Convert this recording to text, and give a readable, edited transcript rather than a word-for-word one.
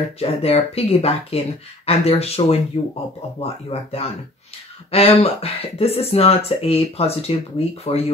They're piggybacking and they're showing you up of what you have done. This is not a positive week for you.